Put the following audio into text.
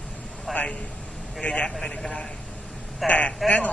ไปเยอะแยะไปไหนก็ได้ แต่แน่นอน